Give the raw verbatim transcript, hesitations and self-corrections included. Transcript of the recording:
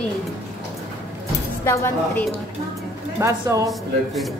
It's the one treat. Baso.